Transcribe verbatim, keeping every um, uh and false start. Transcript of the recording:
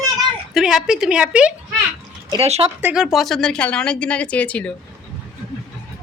তুমি হ্যাপি? তুমি হ্যাপি? হ্যাঁ। এটা সব থেকে ওর পছন্দের খেলনা, অনেকদিন আগে চেয়েছিল।